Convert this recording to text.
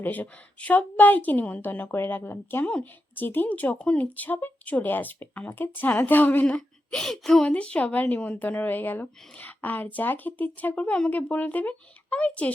এসো। সবাইকে নিমন্ত্রণ করে রাখলাম, কেমন? যেদিন যখন ইচ্ছা হবে চলে আসবে, আমাকে জানাতে হবে না। তোমাদের সবার নিমন্ত্রণ রয়ে গেল। আর যা খেতে ইচ্ছা করবে আমাকে বলে দেবে, আমি চেষ্টা।